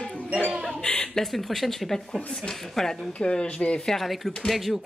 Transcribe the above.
La semaine prochaine, je fais pas de course. Voilà, donc je vais faire avec le poulet que j'ai au